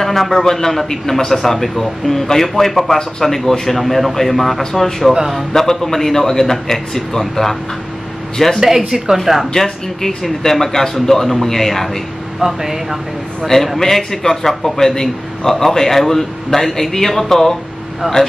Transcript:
Number one lang na tip na masasabi ko, kung kayo po ay papasok sa negosyo nang meron kayo mga kasosyo, dapat po malinaw agad ang exit contract. The exit contract. Just in case hindi tayo magkasundo, anong mangyayari. Okay. Ay, may exit contract po pwedeng, oh, okay, I will, dahil idea ko to,